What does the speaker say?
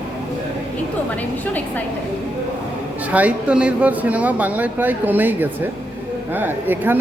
এই তো, মানে ভীষণ এক্সাইটেড। সাহিত্য নির্ভর সিনেমা বাংলায় প্রায় কমেই গেছে। হ্যাঁ, এখানে।